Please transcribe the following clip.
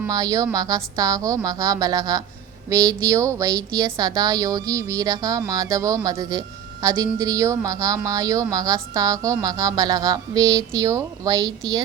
மகாமாயோ மகாஸ்தாகோ மகாபலகா. வேத்யோ வைத்திய சதாயோகி வீரகா மாதவோ மதுகு. அதிந்திரியோ மகாமாயோ மகாஸ்தாகோ மகாபலகா. வேத்யோ வைத்திய.